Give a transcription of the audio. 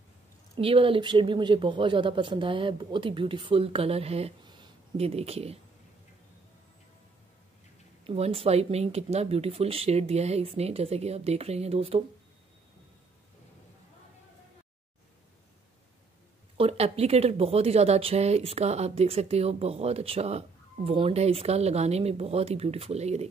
ये वाला lip shade भी मुझे बहुत ज़्यादा पसंद आया है, बहुत ही ब्यूटीफुल कलर है। ये देखिए, वन स्वाइप में ही कितना ब्यूटीफुल शेड दिया है इसने, जैसे कि आप देख रहे हैं दोस्तों। और एप्लीकेटर बहुत ही ज़्यादा अच्छा है इसका, आप देख सकते हो बहुत अच्छा वॉन्ड है इसका, लगाने में बहुत ही ब्यूटीफुल है। ये देखिए।